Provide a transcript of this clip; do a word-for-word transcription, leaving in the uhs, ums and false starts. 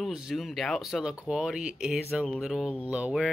Zoomed out, so the quality is a little lower.